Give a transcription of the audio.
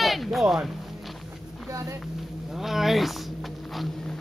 Go on. You got it. Nice.